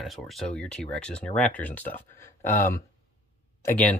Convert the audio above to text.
Dinosaurs, so your T-Rexes and your Raptors and stuff. Again,